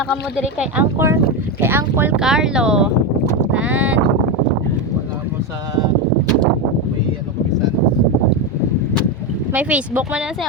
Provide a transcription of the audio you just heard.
Kamo diri kay Uncle Carlo. Nan. Wala mo sa may ano kami sa ano. May Facebook man na siya.